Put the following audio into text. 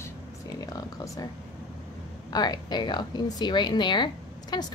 See, I get a little closer. All right, there you go. You can see right in there. It's kind of